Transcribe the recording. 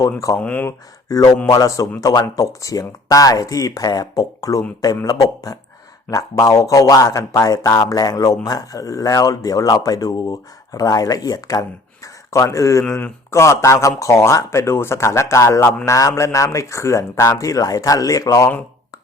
ลของลมมรสุมตะวันตกเฉียงใต้ที่แผ่ปกคลุมเต็มระบบฮะ หนักเบาก็ว่ากันไปตามแรงลมฮะแล้วเดี๋ยวเราไปดูรายละเอียดกัน ก่อนอื่นก็ตามคำขอฮะไปดูสถานการณ์ลำน้ำและน้ำในเขื่อนตามที่หลายท่านเรียกร้อง